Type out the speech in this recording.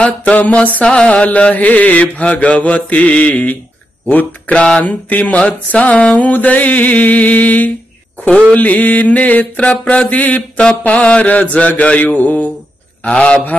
मसाल हे भगवती उत्क्रान्ति मचाउँदै खोली नेत्र प्रदीप्त पार जगयो आभा।